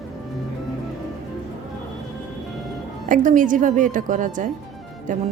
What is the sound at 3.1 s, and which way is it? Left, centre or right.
A woman's voice, right.